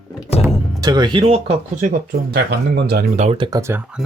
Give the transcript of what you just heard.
짠. 제가 히로아카 쿠지가 좀 잘 받는 건지 아니면 나올 때까지 하는.